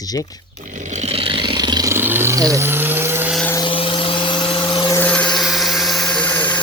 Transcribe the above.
Kesecek. Evet.